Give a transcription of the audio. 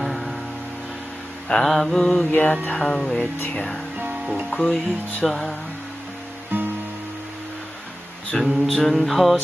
阿母额头的疼有几逝？阵阵雨。